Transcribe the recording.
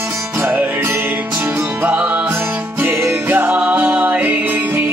हर एक जुबान ये गाएगी।